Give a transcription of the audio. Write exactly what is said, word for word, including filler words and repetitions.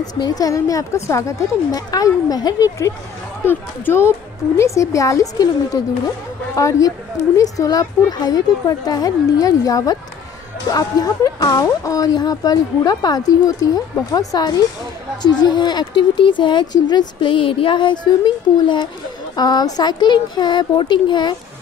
मेरे चैनल में आपका स्वागत है। तो मैं आई हूँ मेहर रिट्रीट, तो जो पुणे से बयालीस किलोमीटर दूर है और ये पुणे सोलापुर हाईवे पे पड़ता है, नियर यावत। तो आप यहाँ पर आओ और यहाँ पर हुडा पार्टी होती है, बहुत सारी चीज़ें हैं, एक्टिविटीज़ है, children's play area है, स्विमिंग पूल है, साइकिलिंग है, बोटिंग है।